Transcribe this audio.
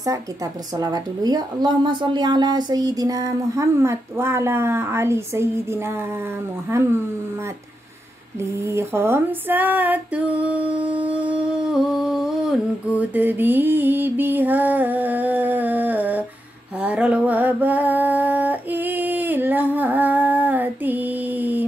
Kita bersolawat dulu ya. Allahumma sholli ala Sayyidina Muhammad wa ala ali Sayyidina Muhammad. Li khamsatun kutbi biha haral wabail hati.